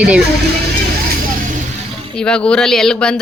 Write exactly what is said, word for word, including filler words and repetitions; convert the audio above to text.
ಇದ್ದೇವೆ. ಇವಾಗ ಊರಲ್ಲಿ ಎಲ್ಲಿಗೆ ಬಂದು.